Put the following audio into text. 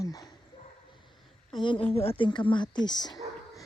Ayan yung ating kamatis.